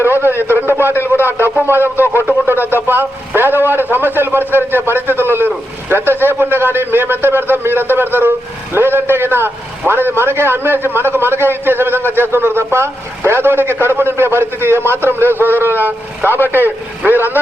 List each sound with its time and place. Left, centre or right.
0.0 s a man's voice: right